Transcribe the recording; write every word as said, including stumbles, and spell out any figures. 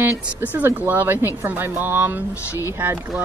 This is a glove, I think, from my mom. She had gloves.